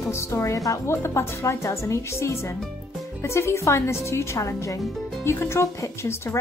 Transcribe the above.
Story about what the butterfly does in each season. But if you find this too challenging, you can draw pictures to